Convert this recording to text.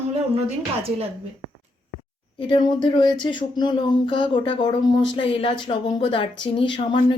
হলে অন্যদিন কাজে লাগবে। এটার মধ্যে রয়েছে শুকনো লঙ্কা, গোটা গরম মশলা, এলাচ, লবঙ্গ, দারচিনি, সামান্য।